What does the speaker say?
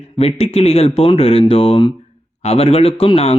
வெட்டுக்கிளிகள் போன்றிருந்தோம். அவர்களுக்கும்.